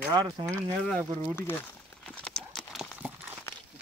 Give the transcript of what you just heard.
यार समझ में नहीं आ रहा आपको रोटी क्या।